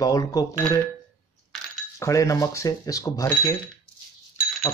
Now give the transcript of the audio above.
Bowl को पूरे खड़े नमक से इसको भर के।